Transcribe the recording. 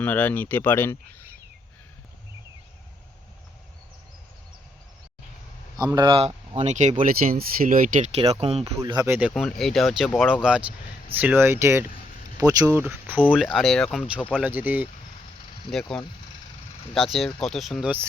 আপনারা নিতে পারেন। আপনারা অনেকেই বলেছেন সিলোইটের কীরকম ফুল হবে। দেখুন, এইটা হচ্ছে বড় গাছ, সিলোইটের প্রচুর ফুল, আর এরকম ঝোপালো যদি দেখুন গাছের কত সুন্দর।